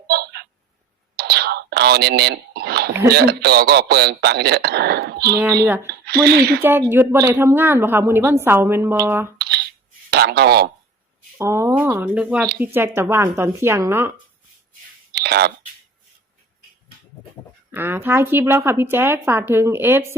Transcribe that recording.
เอาเน้นๆ เยอะตัวก็เปลืองตังค์เยอะ แม่นอยู่จ้ะมื้อนี้พี่แจ๊คหยุดบ่ได้ทำงานบ่คะมื้อนี้วันเสาร์แม่นบ่ ทำครับผม อ๋อ นึกว่าพี่แจ็คจะว่างตอนเที่ยงเนาะ ครับ ท้ายคลิปแล้วค่ะพี่แจ๊คฝากถึง FC